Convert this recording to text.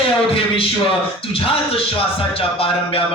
अवघे विश्व तुझ्याच श्वासाच्या पारंब्या.